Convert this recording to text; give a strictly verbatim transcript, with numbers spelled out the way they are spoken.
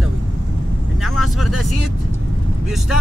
النعناع الأصفر ده زيت بيستخدم.